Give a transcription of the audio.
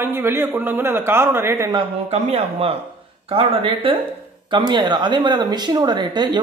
வாங்கி வெளியே கொண்டு வந்தோடனே அந்த காரோட ரேட் என்ன ஆகும்? கம்மியாகுமா? காரோட ரேட்டு கம்மியாயிரும். அதே மாதிரி அந்த மிஷினோட ரேட்டு.